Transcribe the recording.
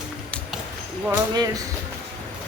গরমের।